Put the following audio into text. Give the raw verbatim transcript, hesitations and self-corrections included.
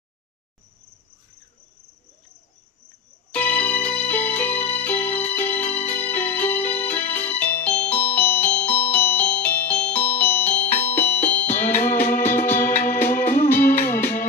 (no speech)